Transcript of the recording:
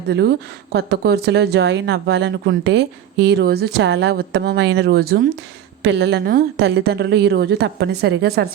కొత్త కోర్సులో జాయిన్ అవ్వాలనుకుంటే ఈరోజు చాలా ఉత్తమమైన రోజు. పిల్లలను తల్లిదండ్రులు ఈరోజు తప్పనిసరిగా.